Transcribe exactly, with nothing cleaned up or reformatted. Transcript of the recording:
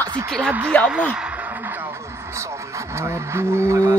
Sikit lagi ya Allah. Aduh.